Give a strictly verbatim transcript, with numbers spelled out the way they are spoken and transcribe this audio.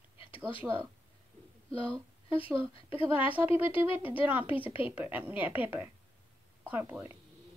You have to go slow. Low and slow. Because when I saw people do it, they did it on a piece of paper. I mean, yeah, paper. Cardboard.